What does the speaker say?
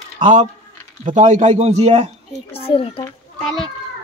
आप बताओ इकाई कौन सी है? पहले।